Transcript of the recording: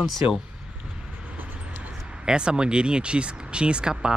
Aconteceu? Essa mangueirinha tinha escapado.